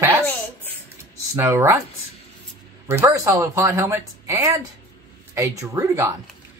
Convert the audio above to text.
Pass, Snorunt, Reverse Holo Pot Helmet, and a Druddigon.